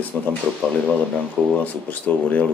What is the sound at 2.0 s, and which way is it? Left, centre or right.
Speech, left.